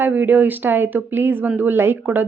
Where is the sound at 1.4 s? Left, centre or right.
Right.